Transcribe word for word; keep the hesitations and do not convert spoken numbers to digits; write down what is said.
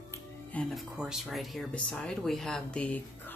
And of course, right here beside, we have the